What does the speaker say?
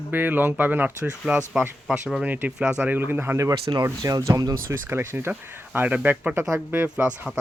Long পাবেন 48 plus, পাশে পাবেন 80 প্লাস। আর এগুলো কিন্তু 100% অরিজিনাল জমজম সুইস কালেকশন এটা। আর এটা ব্যাকপার্টটা থাকবে প্লাস হাতা।